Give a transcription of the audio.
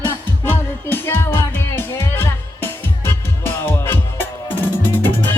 मारुतीच्या वाडे गेला. वा वा वा वा.